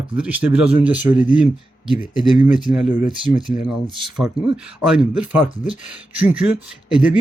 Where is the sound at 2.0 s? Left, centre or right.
Left.